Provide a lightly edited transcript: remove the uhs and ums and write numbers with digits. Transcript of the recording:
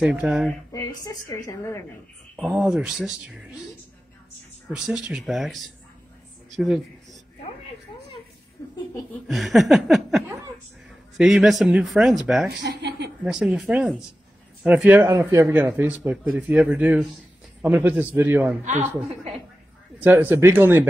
Same time. They're sisters and littermates. Oh, they're sisters. They're sisters, Bax. See the. See, you met some new friends, Bax. You met some new friends. I don't know if you ever get on Facebook, but if you ever do, I'm gonna put this video on Facebook. Okay. It's a beagle named.